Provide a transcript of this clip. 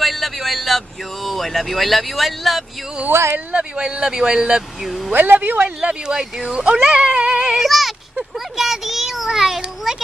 I love you, I love you, I love you, I love you, I love you, I love you, I love you, I love you, I love you, I love you, I do. Olay! Look! Look at Eli! Look.